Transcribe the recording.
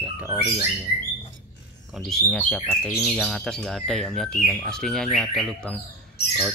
Ada ori ya Om ya. Kondisinya siap pakai. Ini yang atas nggak ada ya Om ya. Di yang aslinya ini ada lubang baut.